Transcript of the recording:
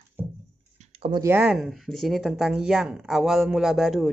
Kemudian di sini tentang yang awal mula baru.